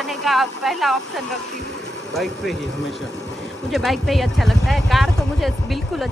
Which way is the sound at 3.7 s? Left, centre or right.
Centre.